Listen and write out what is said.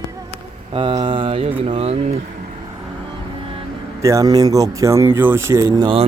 여기는 대한민국 경주시에 있는